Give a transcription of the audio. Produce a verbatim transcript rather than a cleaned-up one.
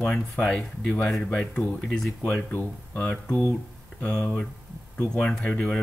point five divided by two, it is equal to uh, two, uh, two point five divided.